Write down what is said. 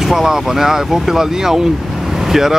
Falava, né? Ah, eu vou pela linha 1, que era